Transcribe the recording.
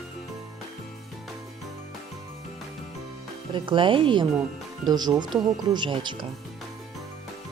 Приклеюємо до жовтого кружечка.